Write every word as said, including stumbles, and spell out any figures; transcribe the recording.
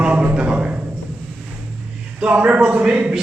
করতে হবে। তো আমরা প্রথমে।